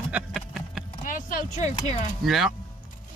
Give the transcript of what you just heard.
That's so true, Kira. Yeah.